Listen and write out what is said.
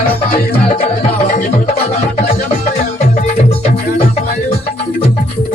रमाई सारखं लावा की.